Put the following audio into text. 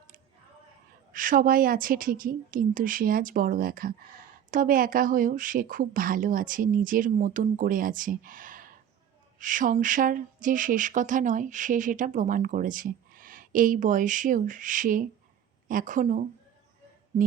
সবাই আছে ঠিকই, কিন্তু সে আজ বড় একা। তবে একা হয়েও সে খুব ভালো আছে, নিজের মতন করে আছে। সংসার যে শেষ কথা নয়, সে সেটা প্রমাণ করেছে। এই বয়সেও সে এখনও।